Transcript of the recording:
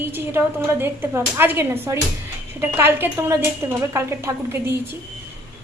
দিয়েছি, সেটাও তোমরা দেখতে পাবে। আজকে না, সরি, সেটা কালকে তোমরা দেখতে পাবে, কালকে ঠাকুরকে দিয়েছি।